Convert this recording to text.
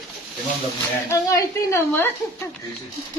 Tingnan mo na yan. Ang arte naman. Busy.